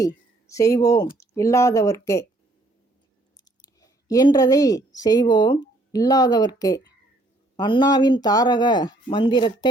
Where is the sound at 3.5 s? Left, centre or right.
Centre.